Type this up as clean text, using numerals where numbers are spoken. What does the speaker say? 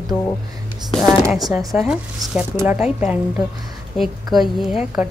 दो ऐसा ऐसा है scapula type and एक ये है कट।